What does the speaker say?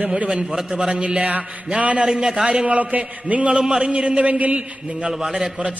മുഴുവൻ പുറത്തു പറഞ്ഞില്ല. ഞാൻ അറിഞ്ഞ കാര്യങ്ങളൊക്കെ നിങ്ങളും അറിഞ്ഞിരുന്നുവെങ്കിൽ നിങ്ങൾ വളരെ കുറച്ച്.